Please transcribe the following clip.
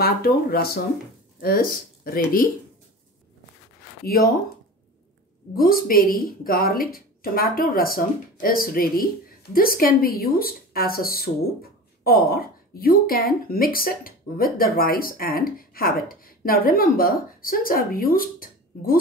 Tomato rasam is ready. Your gooseberry garlic tomato rasam is ready. This can be used as a soup or you can mix it with the rice and have it. Now remember, since I've used